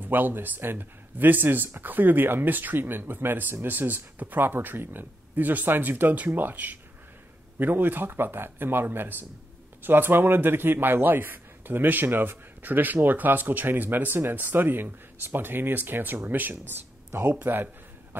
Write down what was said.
Wellness, and this is clearly a mistreatment with medicine. This is the proper treatment. These are signs you've done too much. We don't really talk about that in modern medicine. So that's why I want to dedicate my life to the mission of traditional or classical Chinese medicine and studying spontaneous cancer remissions. The hope that